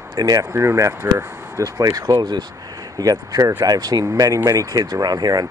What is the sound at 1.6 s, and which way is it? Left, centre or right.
Speech, right.